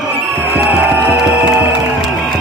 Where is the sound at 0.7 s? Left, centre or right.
Right.